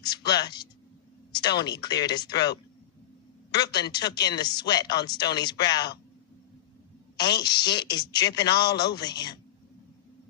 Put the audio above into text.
Flushed. Stoney cleared his throat. Brooklyn took in the sweat on Stoney's brow. Ain't shit is dripping all over him.